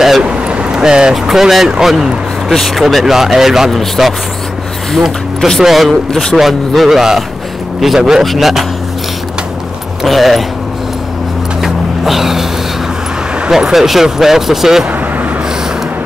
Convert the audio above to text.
Out. Comment on, just comment that random stuff. No. Just so I know that you're watching it. Not quite sure what else to say.